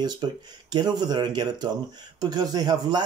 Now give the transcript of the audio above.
Facebook. Get over there and get it done, because they have live.